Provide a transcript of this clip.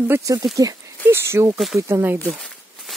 Быть, все-таки еще какой-то найду.